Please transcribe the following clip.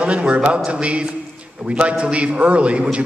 Gentlemen, we're about to leave. We'd like to leave early. Would you